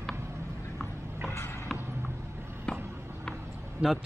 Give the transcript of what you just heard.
Not